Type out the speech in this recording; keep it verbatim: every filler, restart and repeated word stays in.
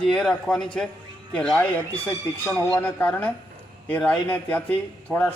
એ રાખવાની છે કે રાઈ અતિશય તીક્ષ્ણ હોવાને કારણે એ રાઈને ત્યાંથી થોડા.